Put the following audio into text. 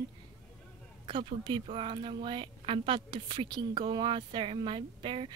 A couple people are on their way. I'm about to freaking go out there in my bear.